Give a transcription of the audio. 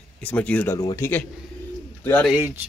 इसमें चीज़ डालूंगा, ठीक है। तो यार।